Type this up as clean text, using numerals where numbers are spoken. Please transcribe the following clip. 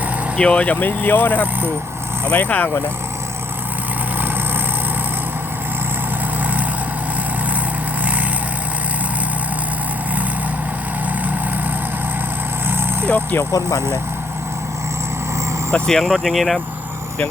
เกี่ยวจะไม่เลี้ยวนะครับ ดูเอาไว้ข้างก่อนนะ เกี่ยวโคตรมันเลย แต่เสียงรถอย่างนี้นะครับ เสียง